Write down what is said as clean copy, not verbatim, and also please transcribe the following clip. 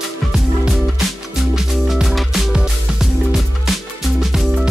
(no speech)